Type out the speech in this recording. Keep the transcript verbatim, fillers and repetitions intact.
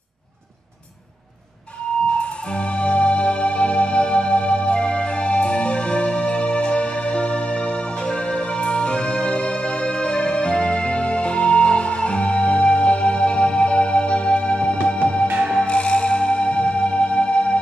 (no speech)